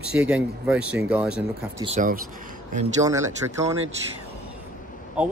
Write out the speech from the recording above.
See you again very soon, guys, and look after yourselves. And John, Electrocarnage.